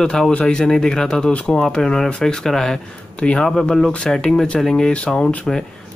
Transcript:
था वो सही से नहीं दिख रहा था, तो उसको वहाँ पे उन्होंने फिक्स करा है। तो यहाँ पे अपन लोग सेटिंग में चलेंगे, साउंड्स में।